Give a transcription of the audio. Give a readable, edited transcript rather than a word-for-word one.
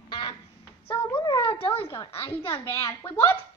So I wonder how Dudley's going. He's done bad. Wait, what?